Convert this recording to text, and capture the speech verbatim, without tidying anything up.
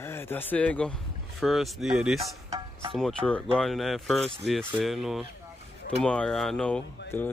Alright, I say I go. First day this. So much work going on the first day, so you know. Tomorrow I know. Till